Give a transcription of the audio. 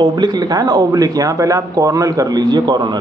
Oblique लिखा है ना, ओब्लिक, यहाँ पहले आप कॉर्नल कर लीजिए, कॉर्नल।